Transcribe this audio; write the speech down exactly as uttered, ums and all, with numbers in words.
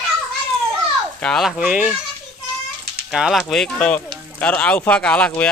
Kalah kowe. Kalah kowe karo karo Aufa kalah kowe.